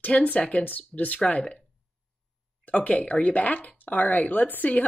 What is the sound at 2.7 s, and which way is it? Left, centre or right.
Speech, left.